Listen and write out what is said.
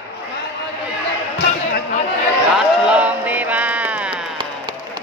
អត់ឆ្លងទេបាទ។